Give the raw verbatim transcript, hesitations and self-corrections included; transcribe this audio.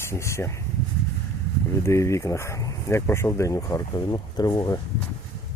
Ще людей в вікнах. Як пройшов день у Харкові? Ну, тривоги.